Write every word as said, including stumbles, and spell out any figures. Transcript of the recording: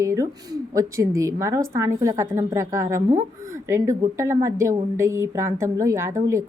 పేరు వచ్చింది. మరో స్థానికుల కథనం ప్రకారము రెండు గుట్టల మధ్య ఉండే ఈ ప్రాంతంలో యాదవులు.